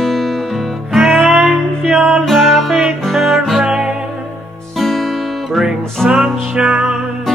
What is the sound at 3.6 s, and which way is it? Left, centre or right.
Music, right.